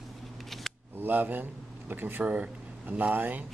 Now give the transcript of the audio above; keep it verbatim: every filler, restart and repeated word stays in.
eleven, looking for a nine.